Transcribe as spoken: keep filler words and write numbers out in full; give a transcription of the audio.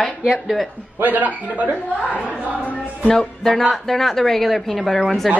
Yep, do it. Wait, they're not peanut butter? Nope, they're not. They're not the regular peanut butter ones. They're